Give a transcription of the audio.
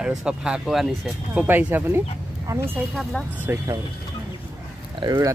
আৰু চব শাকো আনিছে। ক'ৰ পৰা আহিছে আপুনি? আমি ছৈখোৱা ব্লক। ছৈখোৱা। আৰু।